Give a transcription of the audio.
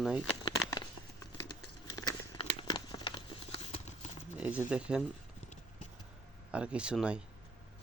নাই। এই যে দেখেন, আর কিছু নাই।